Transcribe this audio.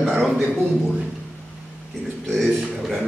Barón de Humboldt, quien ustedes habrán